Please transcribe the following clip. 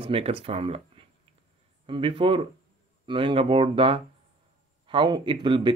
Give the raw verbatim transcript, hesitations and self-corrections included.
Makers formula. And before knowing about the how it will become.